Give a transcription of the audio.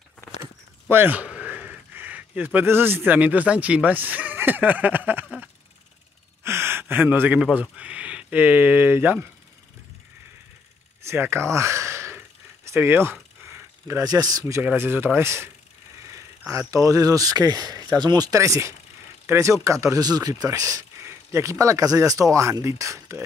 Bueno, y después de esos estiramientos tan chimbas, no sé qué me pasó. Ya se acaba este video. Gracias, muchas gracias otra vez a todos esos que ya somos 13 o 14 suscriptores. Y aquí para la casa ya estoy bajandito. Entonces,